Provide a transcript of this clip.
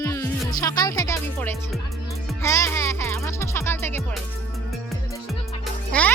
সকাল থেকে আমি পড়েছি। হ্যাঁ হ্যাঁ হ্যাঁ, আমরা সব সকাল থেকে পড়েছি। হ্যাঁ।